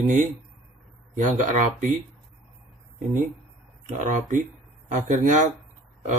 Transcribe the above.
Ini ya nggak rapi, ini nggak rapi. Akhirnya.